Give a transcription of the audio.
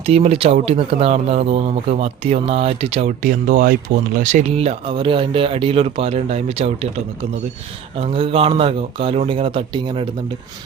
മത്തിമേൽ ചവിട്ടി നിൽക്കുന്ന കാണുന്നതാണ് തോന്നുന്നു നമുക്ക് മത്തി ഒന്നായിട്ട് ചവിട്ടി എന്തോ ആയി പോകുന്നുള്ളത്. പക്ഷേ ഇല്ല, അവർ അതിന്റെ അടിയിലൊരു പാലുണ്ട്, അതിന്മേൽ ചവിട്ടിയിട്ടാണ് നിൽക്കുന്നത്. നിങ്ങൾക്ക് കാണുന്ന കാലുകൊണ്ട് ഇങ്ങനെ തട്ടി ഇങ്ങനെ ഇടുന്നുണ്ട്.